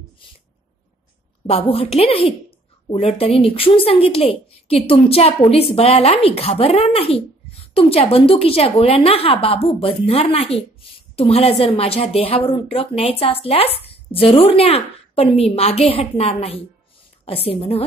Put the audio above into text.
बाबू हटले नाहीत. उलट त्यांनी निक्षून सांगितले की तुमच्या पोलीस बळाला मी घाबरणार नाही. तुमच्या बंदुकीच्या गोळ्यांना हा बाबू बधणार नाही. तुम्हाला जर माझ्या देहावरून ट्रक न्यायचा असल्यास जरूर न्या, पण मी मागे हटणार नाही, असे म्हणत.